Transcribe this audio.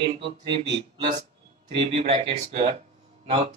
Into 3b plus 3b bracket square. Now.